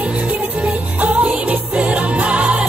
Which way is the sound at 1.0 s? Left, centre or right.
Right.